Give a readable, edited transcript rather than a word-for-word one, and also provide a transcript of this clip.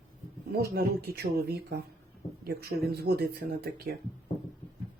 Можна руки чоловіка, якщо він згодиться на таке.